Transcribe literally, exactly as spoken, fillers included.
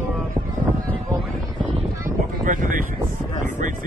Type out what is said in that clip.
Uh, keep on winning. Well, congratulations on a great season.